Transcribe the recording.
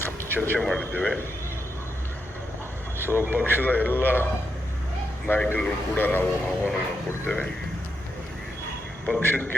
ಚರ್ಚೆ ಮಾಡಿದ್ದೇವೆ. ಸೊ ಪಕ್ಷದ ಎಲ್ಲ ನಾಯಕರುಗಳು ಕೂಡ ನಾವು ಆಹ್ವಾನವನ್ನು ಕೊಡ್ತೇವೆ ಪಕ್ಷಕ್ಕೆ.